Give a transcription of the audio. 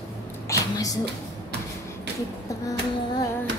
Ayo masuk. Kita.